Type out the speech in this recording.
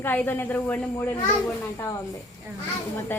ఐదో నిద్రపోండి, మూడో నిద్రపోండి అంటా ఉంది. మా.